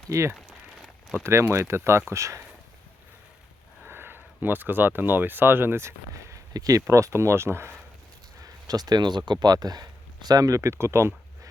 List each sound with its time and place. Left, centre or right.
0.1 s speech: right
0.3 s a sound: centre
1.2 s speech: right
3.8 s speech: right
8.4 s speech: right